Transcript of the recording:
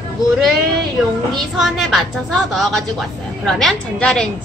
물을 용기 선에 맞춰서 넣어가지고 왔어요. 그러면 전자레인지.